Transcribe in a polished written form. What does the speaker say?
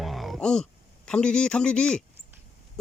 เอ้าทำดีๆทำดีๆ